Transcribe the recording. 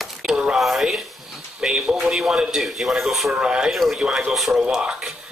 For a ride. Mabel, what do you want to do? Do you want to go for a ride or do you want to go for a walk?